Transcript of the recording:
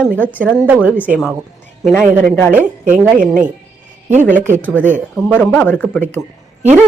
மிகச்சிறந்த ஒரு விஷயமாகும். விநாயகர் என்றாலே தேங்காய் எண்ணெயில் விளக்கேற்றுவது ரொம்ப ரொம்ப அவருக்கு பிடிக்கும். இரு.